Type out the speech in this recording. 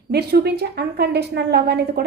మీరు చూపించే unconditional love అనేది కూడా.